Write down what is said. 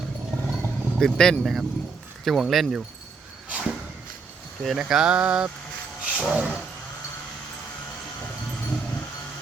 ตื่นเต้นนะครับ จะห่วงเล่นอยู่ โอเคนะครับ